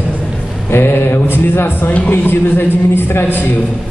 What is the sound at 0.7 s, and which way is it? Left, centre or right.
Mantra, left.